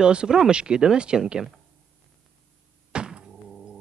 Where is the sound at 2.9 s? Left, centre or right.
Right.